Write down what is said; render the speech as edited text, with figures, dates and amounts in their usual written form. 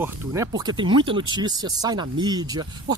Né? Porque tem muita notícia, sai na mídia.